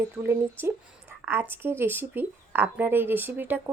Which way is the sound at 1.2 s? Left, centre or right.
Right.